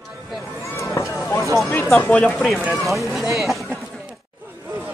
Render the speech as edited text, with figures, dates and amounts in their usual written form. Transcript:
Hoćemo biti na poljoprivrednoj? Ne.